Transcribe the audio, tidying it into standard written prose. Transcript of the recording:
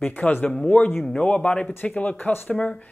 Because the more you know about a particular customer,